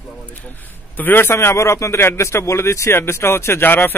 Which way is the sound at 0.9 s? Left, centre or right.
Left.